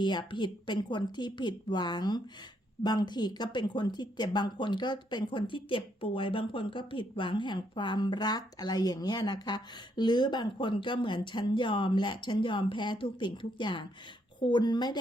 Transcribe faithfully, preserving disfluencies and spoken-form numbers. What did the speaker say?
ผิดเป็นคนที่ผิดหวัง บางทีก็เป็นคนที่เจ็บบางคนก็เป็นคนที่เจ็บป่วย บางคนก็ผิดหวังแห่งความรักอะไรอย่างเงี้ยนะคะ หรือบางคนก็เหมือนฉันยอมและฉันยอมแพ้ทุกสิ่งทุกอย่าง คุณไม่ได้